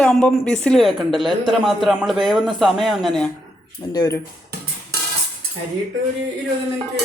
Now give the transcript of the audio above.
ആകുമ്പം വിസിൽ കേൾക്കണ്ടല്ലോ, എത്ര മാത്രം നമ്മൾ വേവുന്ന സമയം എങ്ങനെയാണ് എന്റെ ഒരു അരിയിട്ട് ഒരു 20 മിനിറ്റ്.